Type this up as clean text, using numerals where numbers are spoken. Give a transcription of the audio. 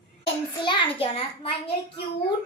പെൻസിലാണ് കാണിക്കണം, ഭയങ്കര ക്യൂട്ട്.